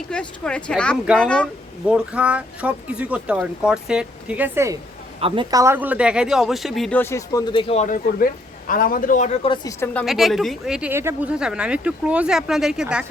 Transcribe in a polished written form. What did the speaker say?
Request করেছেন। একদম gown, বোরখা সব কিছুই করতে পারেন, কটসেট, ঠিক আছে? আপনি কালারগুলো দেখাই দিয়ে অবশ্যই ভিডিও শেষ পর্যন্ত দেখে অর্ডার করবেন। আর আমাদের অর্ডার করার সিস্টেমটা আমি বলে দিই। এটা বোঝা যাবে না, আমি একটু ক্লোজে আপনাদেরকে।